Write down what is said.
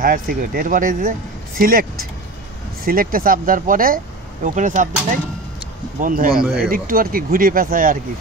Higher security. এরপরে যে সিলেক্টে চাপ দেওয়ার পরে ওপেনে চাপ দিলেই বন্ধ হয়ে গেল। এটি একটু আর কি ঘুরিয়ে পেঁচায় আর কি।